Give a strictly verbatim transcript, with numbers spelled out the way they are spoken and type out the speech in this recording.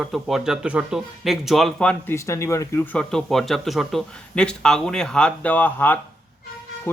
শর্ত? পর্যাপ্ত শর্ত। নেক্সট, জলপান তৃষ্ণা নিবারণ কিরূপ শর্ত? পর্যাপ্ত শর্ত। নেক্সট, আগুনে হাত দেওয়া হাত।